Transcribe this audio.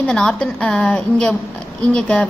இந்த நார்த்தன் இங்கே.